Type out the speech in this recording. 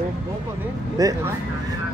Sí.